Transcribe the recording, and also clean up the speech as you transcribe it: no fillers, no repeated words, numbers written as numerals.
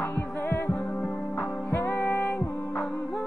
Even hang the